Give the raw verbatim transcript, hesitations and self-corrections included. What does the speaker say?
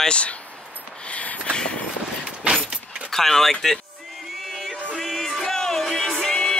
Nice. Kinda liked it.